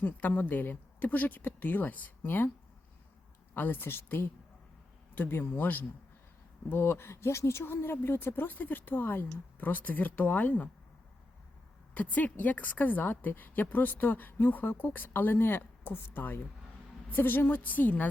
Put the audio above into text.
Та моделі. Ти б уже кипятилась, ні? Але це ж ти. Тобі можна. Бо я ж нічого не роблю, це просто віртуально. Просто віртуально? Та це як сказати, я просто нюхаю кокс, але не ковтаю. Це вже емоційна.